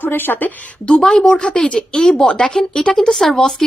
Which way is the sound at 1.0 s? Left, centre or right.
Centre.